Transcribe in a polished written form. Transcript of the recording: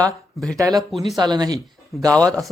भेटायला कुणीच आलं नाही. गावात असं.